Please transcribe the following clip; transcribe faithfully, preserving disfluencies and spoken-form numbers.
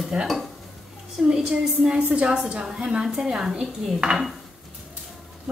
Şimdi içerisine sıcağı sıcağına hemen tereyağını ekleyelim.